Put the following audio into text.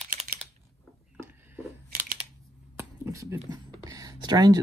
Looks a bit strange.